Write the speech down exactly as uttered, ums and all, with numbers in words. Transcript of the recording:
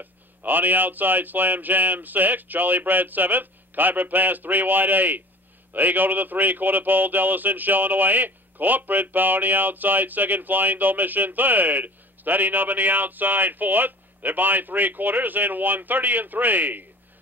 On the outside, Slam Jam sixth. Charlie Brad seventh. Khyber Pass three wide eighth. They go to the three-quarter pole. Dellison showing away. Corporate Power on the outside second. Flying Domitian third. Steady Nub on the outside fourth. They're by three quarters in one thirty and three.